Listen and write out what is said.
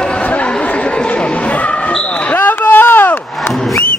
Bravo!